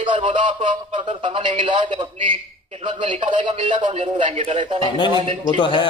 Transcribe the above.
बार बोला आपको, पर सर समय नहीं मिला है। जब अपनी किस्मत में लिखा रहेगा मिलना तो हम जरूर आएंगे सर, ऐसा नहीं। नहीं, वो तो है।